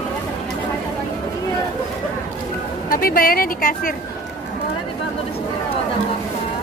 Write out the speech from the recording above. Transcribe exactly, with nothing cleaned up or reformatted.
Tapi bayarnya di kasir. Boleh dibantu di sini kalau ada apa-apa.